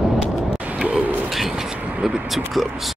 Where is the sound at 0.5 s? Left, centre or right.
Right.